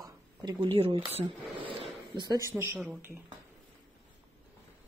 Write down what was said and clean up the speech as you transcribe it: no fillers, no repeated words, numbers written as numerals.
Регулируется. Достаточно широкий.